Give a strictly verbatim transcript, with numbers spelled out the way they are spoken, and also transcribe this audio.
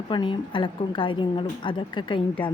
പണിയും അലക്കും കാര്യങ്ങളും അതൊക്കെ കഴിഞ്ഞിട്ടാണ്.